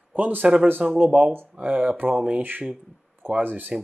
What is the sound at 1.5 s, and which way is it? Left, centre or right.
Speech, right.